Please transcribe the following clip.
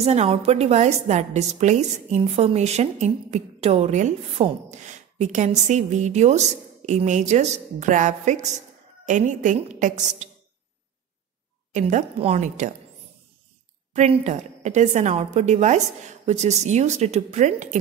Is an output device that displays information in pictorial form. We can see videos, images, graphics, anything, text in the monitor. Printer. It is an output device which is used to print.